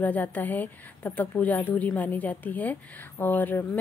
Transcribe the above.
जाता है तब तक पूजा अधूरी मानी जाती है। और मैं।